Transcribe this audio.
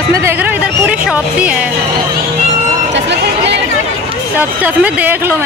चश्मे देख रहे हो, इधर पूरी शॉप्स ही हैं। चश्मे खरीदने, चश्मे देख लो।